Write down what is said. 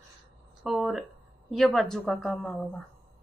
और ये बाजू का काम आवेगा।